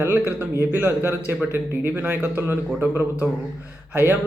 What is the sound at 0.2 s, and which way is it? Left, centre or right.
A man's voice, right.